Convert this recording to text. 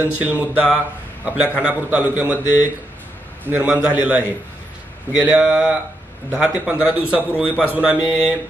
संवेदनशील मुद्दा आपल्या खानापूर तालुक्यामध्ये एक निर्माण झालेला आहे. गेल्या 10 ते 15 दिवसापूर्वीपासून आम्ही